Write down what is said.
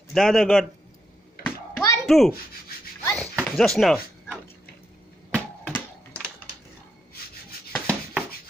Dada got One. Two. Just now.